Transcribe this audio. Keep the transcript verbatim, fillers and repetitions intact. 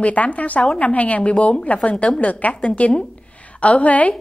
mười tám tháng sáu năm hai nghìn mười bốn là phần tóm lược các tin chính. Ở Huế,